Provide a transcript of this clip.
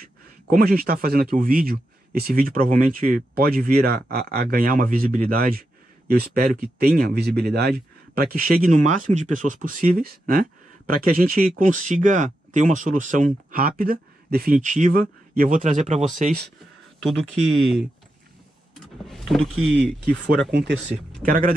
Como a gente tá fazendo aqui o vídeo, esse vídeo provavelmente pode vir a ganhar uma visibilidade, eu espero que tenha visibilidade, para que chegue no máximo de pessoas possíveis, né? Para que a gente consiga ter uma solução rápida, definitiva, e eu vou trazer para vocês tudo que for acontecer. Quero agradecer.